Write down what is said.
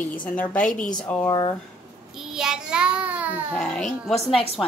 And their babies are? Yellow. Okay. What's the next one?